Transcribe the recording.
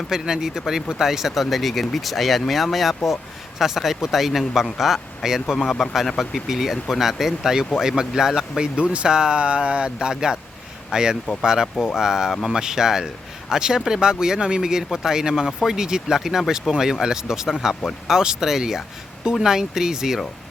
Siyempre, nandito pa rin po tayo sa Tondaligan Beach. Ayan, maya-maya po, sasakay po tayo ng bangka. Ayan po mga bangka na pagpipilian po natin. Tayo po ay maglalakbay dun sa dagat. Ayan po, para po mamasyal. At syempre, bago yan, mamimigay po tayo ng mga 4-digit lucky numbers po ngayong alas 2 ng hapon. Australia, 2930.